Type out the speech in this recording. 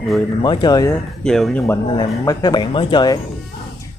Người mình mới chơi á, ví dụ như mình là mấy các bạn mới chơi ấy.